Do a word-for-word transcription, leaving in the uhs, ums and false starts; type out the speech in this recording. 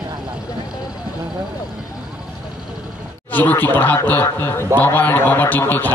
Zero की बढ़त बाबा and Baba team के।